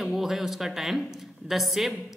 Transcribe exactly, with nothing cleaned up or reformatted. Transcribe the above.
वो है उसका टाइम दस से।